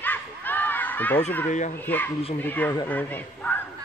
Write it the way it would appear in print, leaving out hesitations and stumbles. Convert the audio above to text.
Men bortset fra det, jeg har kørt den, ligesom du gjorde hernede fra.